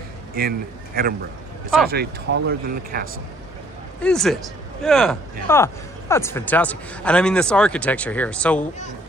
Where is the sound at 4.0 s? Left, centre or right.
Centre.